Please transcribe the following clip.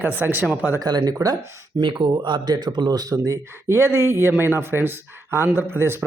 సంక్షేమ పథకాలన్నీ కూడా మీకు అప్డేట్ రూపంలో వస్తుంది. ఏది ఏమైనా ఫ్రెండ్స్, ఆంధ్రప్రదేశ్.